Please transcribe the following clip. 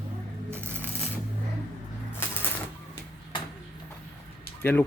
เปลี่ยนลูก